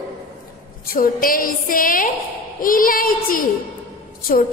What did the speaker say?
छोटे इसे इलायची, छोटे।